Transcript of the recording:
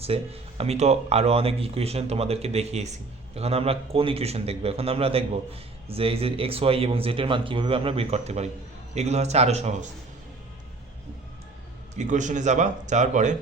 আমি তো আরও অনেক ইকুয়েশন তোমাদেরকে দেখিয়েছি। এখন আমরা কোন ইকুয়েশন দেখবো? এখন আমরা দেখব যে এই যে এক্স, ওয়াই এবং জেডের মান কীভাবে আমরা বের করতে পারি। এগুলো হচ্ছে আরও সহজ। ইকুয়েশনে যাবা, যাওয়ার পরে।